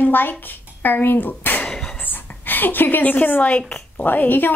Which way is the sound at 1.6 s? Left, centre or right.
Centre.